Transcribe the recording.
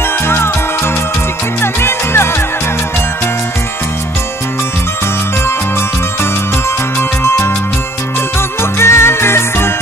Chiquita linda. Dos mujeres.